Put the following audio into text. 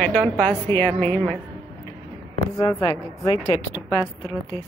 I don't pass here, me. These ones are excited to pass through this.